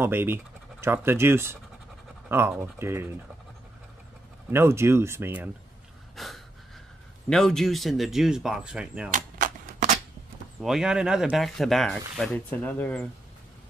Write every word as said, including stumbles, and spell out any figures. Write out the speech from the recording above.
On, baby. Drop the juice. Oh, dude. No juice, man. No juice in the juice box right now. Well, we got another back-to-back, but it's another...